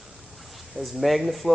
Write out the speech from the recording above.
Has MagnaFlow